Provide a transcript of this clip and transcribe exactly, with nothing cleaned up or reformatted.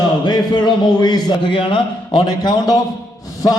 Wayfarer Movies ആക്കുകയാണ് on a count of.